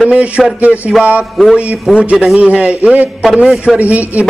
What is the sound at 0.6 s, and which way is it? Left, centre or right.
Speech, right.